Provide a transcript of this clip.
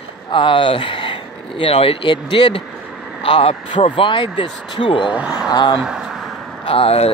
You know, it did provide this tool.